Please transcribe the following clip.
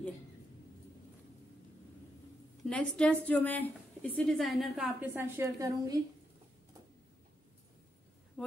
ये next dress जो मैं इसी डिजाइनर का आपके साथ शेयर करूंगी। वो।